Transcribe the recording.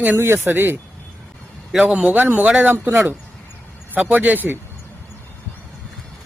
ఎందుకు చేస్తుంది? ఇక్కడ ఒక మొగాన్ని మొగాడే చంపుతున్నాడు సపోర్ట్ చేసి.